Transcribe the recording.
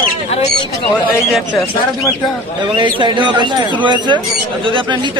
এই যে একটা আছে এবং এই সাইডেও বেশ কিছু রয়েছে। যদি আপনি নিতে